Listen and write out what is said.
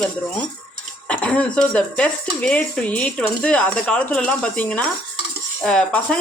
வந்துடும். So the best way to eat வந்து அந்த காலத்துலலாம் பார்த்தீங்கன்னா பசங்க.